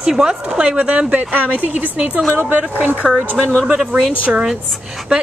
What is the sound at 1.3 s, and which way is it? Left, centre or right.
A woman's voice, right.